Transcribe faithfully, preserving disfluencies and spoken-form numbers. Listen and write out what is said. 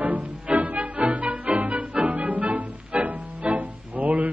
Vol.